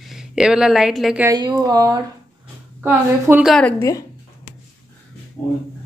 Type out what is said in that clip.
ये वाला लाइट लेके आई हूँ। और कहाँ गए फूल, कहाँ रख दिए?